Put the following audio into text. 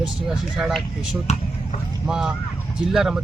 આદર્શ નિવાસી શાળા કેશોદમાં જિલ્લા રમત.